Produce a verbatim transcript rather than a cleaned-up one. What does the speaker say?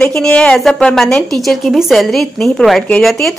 लेकिन ये as a permanent teacher की भी सैलरी इतनी ही प्रोवाइड की जाती है।